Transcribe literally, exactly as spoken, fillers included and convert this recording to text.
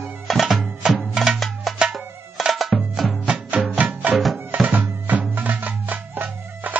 (no speech)